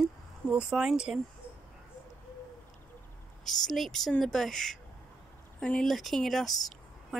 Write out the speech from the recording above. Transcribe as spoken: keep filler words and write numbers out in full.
We'll find him. He sleeps in the bush, only looking at us.